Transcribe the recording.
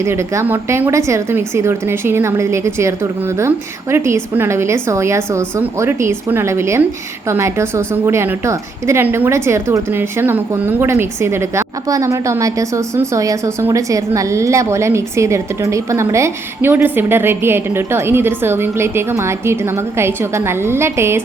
ചെയ്തെടുക്കുക. മുട്ടയും കൂടെ ചേർത്ത് മിക്സ് ചെയ്ത് കൊടുത്തതിന് ശേഷം ഇനി നമ്മളിതിലേക്ക് ചേർത്ത് കൊടുക്കുന്നത് ഒരു ടീസ്പൂൺ അളവിൽ സോയാ സോസും ഒരു ടീസ്പൂൺ അളവിൽ ടൊമാറ്റോ സോസും കൂടിയാണ് കേട്ടോ. ഇത് രണ്ടും കൂടെ ചേർത്ത് കൊടുത്തതിന് ശേഷം നമുക്കൊന്നും കൂടെ മിക്സ് ചെയ്തെടുക്കാം. അപ്പോൾ നമ്മൾ ടൊമാറ്റോ സോസും സോയാ സോസും കൂടെ ചേർത്ത് നല്ലപോലെ മിക്സ് ചെയ്തെടുത്തിട്ടുണ്ട്. ഇപ്പോൾ നമ്മുടെ ന്യൂഡിൽസ് ഇവിടെ റെഡി ആയിട്ടുണ്ട് കേട്ടോ. ഇനി ഇതൊരു സെർവിങ് പ്ലേറ്റിലേക്ക് മാറ്റിയിട്ട് നമുക്ക് കഴിച്ച് നോക്കാം. നല്ല ടേസ്റ്റ്.